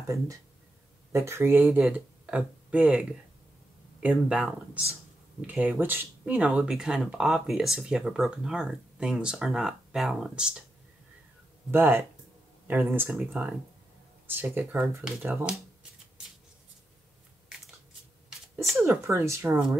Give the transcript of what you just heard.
Happened that created a big imbalance, okay, which, you know, would be kind of obvious if you have a broken heart. Things are not balanced, but everything's going to be fine. Let's take a card for the devil. This is a pretty strong